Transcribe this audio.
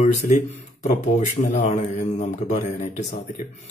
Inversely proportional ആണ് എന്ന് നമുക്ക് പറയാനായിട്ട് സാധിക്കും.